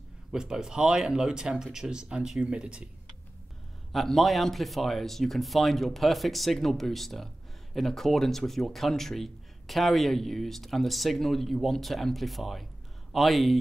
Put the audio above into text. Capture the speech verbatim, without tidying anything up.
With both high and low temperatures and humidity. At My Amplifiers, you can find your perfect signal booster in accordance with your country, carrier used, and the signal that you want to amplify, that is.